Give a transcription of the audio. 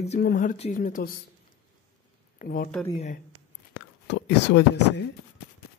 Maximum हर चीज़ में तो water ही है, तो इस वजह से।